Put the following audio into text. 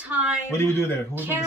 What do we do there? Who was